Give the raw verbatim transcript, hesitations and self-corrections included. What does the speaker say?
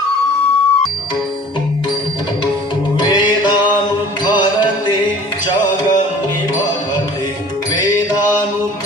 वेदानुधरते जगन्निभरते वेदानु।